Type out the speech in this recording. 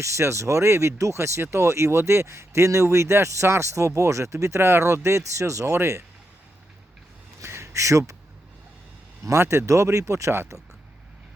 Згори від Духа Святого і води, ти не увійдеш в Царство Боже. Тобі треба родитися згори, щоб мати добрий початок.